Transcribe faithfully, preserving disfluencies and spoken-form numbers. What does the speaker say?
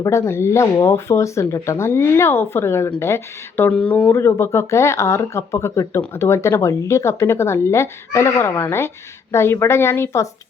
ഇവിടെ നല്ല ഓഫേഴ്സ് ഉണ്ട് കേട്ടോ, നല്ല ഓഫറുകളുണ്ട്. തൊണ്ണൂറ് രൂപക്കൊക്കെ ആറ് കപ്പൊക്കെ കിട്ടും. അതുപോലെ തന്നെ വലിയ കപ്പിനൊക്കെ നല്ല വില കുറവാണ്. ദാ ഇവിടെ ഞാൻ ഈ ഫസ്റ്റ്.